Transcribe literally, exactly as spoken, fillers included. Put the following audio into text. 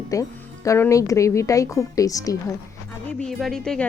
কারণ এই গ্রেভিটাই খুব টেস্টি হয়। আগে বিয়েবাড়িতে।